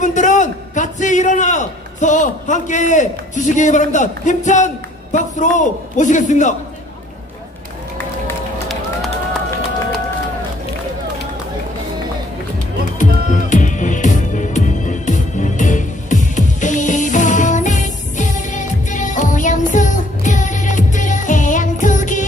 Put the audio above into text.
분들은 같이 일어나서 함께 주시기 바랍니다. 힘찬 박수로 모시겠습니다. 일본의 오염수 해양 투기.